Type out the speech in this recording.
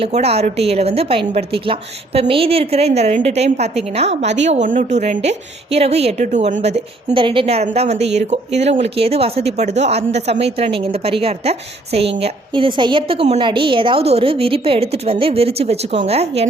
கூட 6 to 7 வந்து பயன்படுத்திக்கலாம். இப்போ மீதி இருக்கிற இந்த 2 டைம் பார்த்தீங்கன்னா மதியம் 1 to 2, இரவு 8 to 9, இந்த 2 நேரம் தான் வந்து இருக்கும். இதில் உங்களுக்கு எது வசதிப்படுதோ அந்த சமயத்தில் நீங்கள் இந்த பரிகாரத்தை செய்யுங்க. இது செய்யறதுக்கு முன்னாடி ஏதாவது ஒரு விரிப்பை எடுத்துகிட்டு வந்து விரித்து வச்சுக்கோங்க.